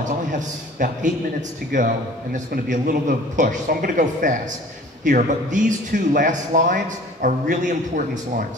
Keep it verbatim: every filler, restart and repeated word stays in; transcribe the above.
I only have about eight minutes to go, and it's going to be a little bit of a push, so I'm going to go fast here. But these two last slides are really important slides.